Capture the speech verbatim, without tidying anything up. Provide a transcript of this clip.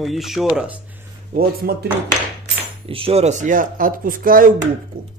Еще раз. Вот смотрите. Еще раз я отпускаю губку.